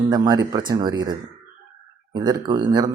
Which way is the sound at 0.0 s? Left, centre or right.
Centre.